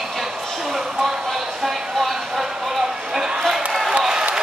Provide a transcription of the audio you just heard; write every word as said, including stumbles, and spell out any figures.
Gets chewed apart by the tank lines right foot up, and the